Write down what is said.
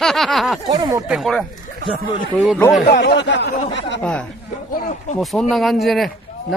これ持って、これ。ということで、はい。もうそんな感じでね。